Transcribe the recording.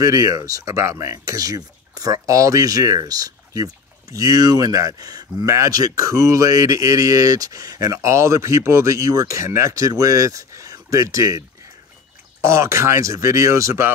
Videos about me, because you've, for all these years, you and that magic Kool-Aid idiot and all the people that you were connected with that did all kinds of videos about.